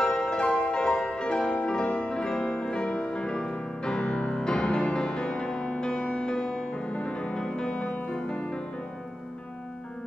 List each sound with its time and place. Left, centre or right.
0.0 s music: left
7.2 s music: centre